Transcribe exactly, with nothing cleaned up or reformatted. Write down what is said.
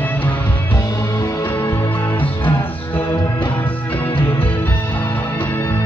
Oh, as fast, go past the years.